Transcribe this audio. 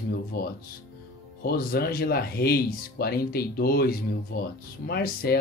Mil votos. Rosângela Reis, 42 mil votos. Marcelo.